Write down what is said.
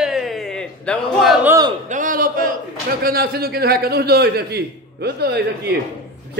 Dá um alô para o canal Sinuquinha do Recanto, os dois aqui. Os dois aqui.